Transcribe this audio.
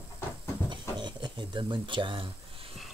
Donne-moi une chance.